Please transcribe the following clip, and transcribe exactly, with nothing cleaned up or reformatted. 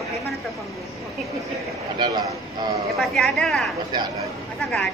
Gimana tuh Bang? Ada lah. Uh, Ya pasti ada lah. Pasti ada. Masa nggak ada?